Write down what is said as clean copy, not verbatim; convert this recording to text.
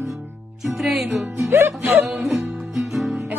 Que treino que você tá falando? É.